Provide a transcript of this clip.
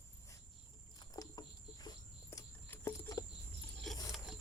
(no speech)